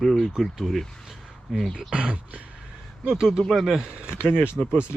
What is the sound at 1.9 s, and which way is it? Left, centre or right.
Speech, right.